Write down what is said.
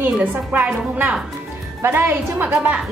Lượt subscribe đúng không nào? Và đây, trước mặt các bạn.